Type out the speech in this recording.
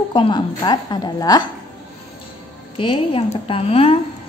1,4 adalah, oke, yang pertama.